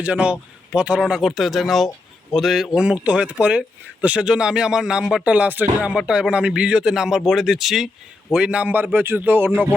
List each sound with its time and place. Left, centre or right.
0.0 s speech: right
1.2 s speech: centre
2.7 s speech: centre
5.3 s speech: right
6.0 s speech: centre
8.3 s speech: centre
8.7 s speech: right